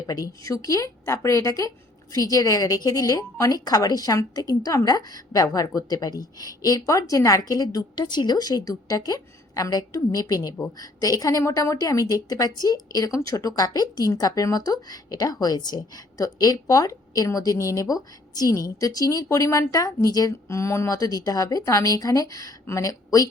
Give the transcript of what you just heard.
পারি। শুকিয়ে তারপরে এটাকে ফ্রিজে রেখে দিলে অনেক খাবারের সাথে কিন্তু আমরা ব্যবহার করতে পারি। এরপর যে নারকেলের দুধটা ছিল সেই দুধটাকে আমরা একটু মেপে নেব। তো এখানে মোটামুটি আমি দেখতে পাচ্ছি এরকম ছোট কাপে 3 কাপের মতো এটা হয়েছে। তো এরপর এর মধ্যে নিয়ে নেব চিনি। তো চিনির পরিমাণটা নিজের মন মতো দিতে হবে। তো আমি এখানে মানে ওই